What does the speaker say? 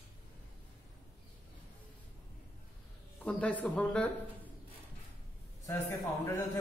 कौन था इसका फाउंडर? सर इसके फाउंडर जो थे।